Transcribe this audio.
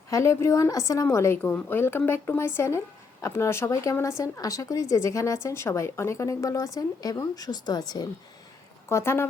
Hello everyone, আসসালামু আলাইকুম। Welcome back to my channel. আপনারা সবাই কেমন আছেন? আশা করি যে যেখানে আছেন সবাই অনেক অনেক ভালো আছেন এবং সুস্থ আছেন। কথা না।